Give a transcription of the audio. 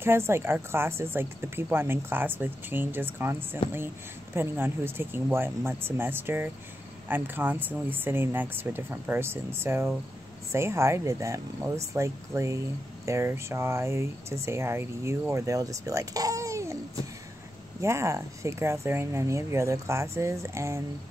Because like our classes, like the people I'm in class with changes constantly depending on who's taking what and what semester. I'm constantly sitting next to a different person, so say hi to them. Most likely they're shy to say hi to you, or they'll just be like, hey, and yeah, figure out if they're in any of your other classes and